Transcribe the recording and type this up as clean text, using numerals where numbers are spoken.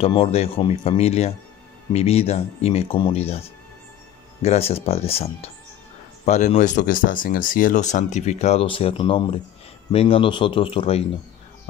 Tu amor dejo mi familia, mi vida y mi comunidad. Gracias, Padre Santo. Padre nuestro que estás en el cielo, santificado sea tu nombre. Venga a nosotros tu reino.